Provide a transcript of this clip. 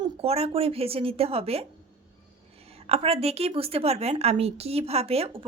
কড়া করে ভেজে নিতে হবে। আপনারা দেখেই বুঝতে পারবেন আমি কিভাবে।